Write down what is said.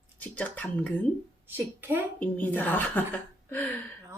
직접 담근 식혜입니다.